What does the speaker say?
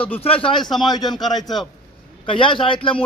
दुसऱ्या शाळेत समायोजन करायचं का या शाळेतल्या?